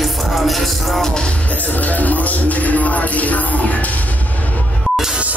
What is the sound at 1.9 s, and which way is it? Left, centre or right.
Music, left.